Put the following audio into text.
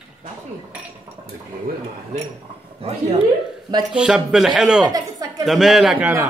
ما في. شاب الحلو. بدك تسكر. تمالك أنا.